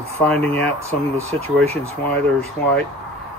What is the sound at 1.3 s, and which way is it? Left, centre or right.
Speech, right.